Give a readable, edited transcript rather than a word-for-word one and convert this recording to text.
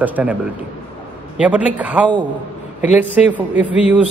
Sustainability. Yeah, but like how? Like let's say if we use